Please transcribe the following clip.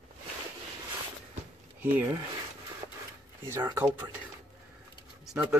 Here is our culprit. It's not the